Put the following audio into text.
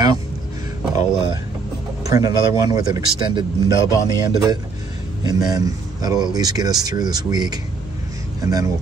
Now I'll print another one with an extended nub on the end of it, and then that'll at least get us through this week, and then we'll